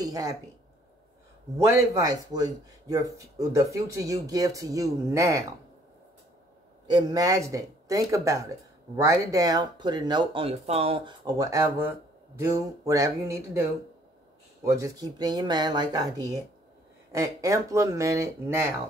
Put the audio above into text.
Happy. What advice would the future you give to you now? Imagine it. Think about it. Write it down. Put a note on your phone or whatever. Do whatever you need to do. Or just keep it in your mind like I did. And implement it now.